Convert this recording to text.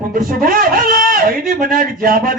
ಕುಂದ್ರಸುದು. ವೈನಿ ಮನ್ಯಾಗ ಜಾಬ.